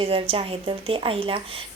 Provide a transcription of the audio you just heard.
शेजारचे आहे तर ते आईला.